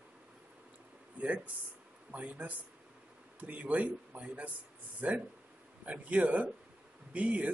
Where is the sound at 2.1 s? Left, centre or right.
Right.